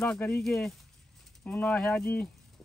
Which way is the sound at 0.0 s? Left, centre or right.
Centre.